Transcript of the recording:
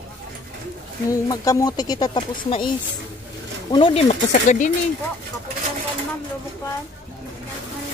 Magkamote kita tapos mais. Uno di makasagad din eh. Po, kapulitan kan ma'am, lumukan.